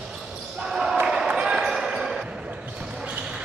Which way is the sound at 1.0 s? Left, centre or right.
Centre.